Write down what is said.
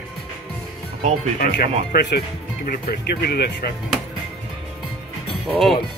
A bowl feature, come on. Press it. Give it a press. Get rid of that shrapnel. Oh.